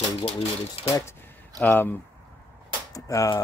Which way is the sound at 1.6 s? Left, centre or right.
Centre.